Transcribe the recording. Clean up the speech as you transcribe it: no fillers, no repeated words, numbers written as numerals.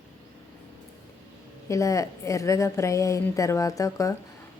ఇలా ఎర్రగా ఫ్రై అయిన తర్వాత ఒక